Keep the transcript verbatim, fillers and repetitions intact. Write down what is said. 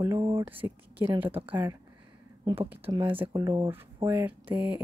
Color, si quieren retocar un poquito más de color fuerte.